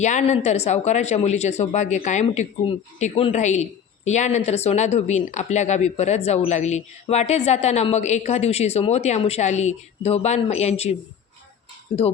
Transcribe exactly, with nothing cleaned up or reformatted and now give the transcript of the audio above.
यानंतर सावकाराच्या मुलीचे सौभाग्य कायम टिकून टिकून राहील. यानंतर सोना धोबीण आपल्या गावी परत जाऊ लागली. वाटेत जाताना मग एका दिवशी सोमवती अमावस्या आली. धोबान यांची. धो.